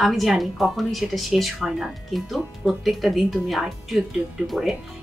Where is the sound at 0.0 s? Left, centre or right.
Centre.